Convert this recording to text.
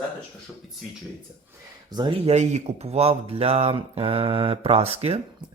Розеточка, що підсвічується. Взагалі я її купував для праски.